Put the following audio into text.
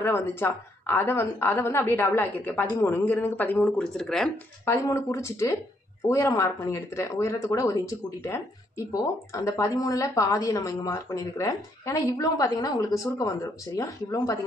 வந்துச்சா, அதை வந்து அப்படியே டபுள் ஆக்கியிருக்கேன். 13 இங்கிருந்து 13 குறிச்சிருக்கிறேன். 13 குறிச்சிட்டு உயரம் மார்க் பண்ணி எடுத்துட்டேன். உயரத்தை கூட ஒரு இன்ச்சு கூட்டிட்டேன். இப்போது அந்த 13ல் பாதியை நம்ம இங்கே மார்க் பண்ணியிருக்கிறேன். ஏன்னா இவ்வளோ பார்த்தீங்கன்னா உங்களுக்கு சுருக்கம் வந்துடும். சரியா? இவ்வளோ பார்த்தீங்கன்னா.